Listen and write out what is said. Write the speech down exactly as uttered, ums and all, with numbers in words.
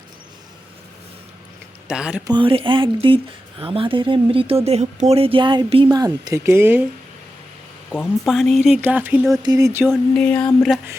তারপর একদিন আমাদের মৃতদেহ পড়ে যায় বিমান থেকে। কোম্পানির গাফিলতির জন্যে আমরা।